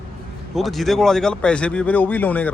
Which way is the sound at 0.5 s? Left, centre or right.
Centre.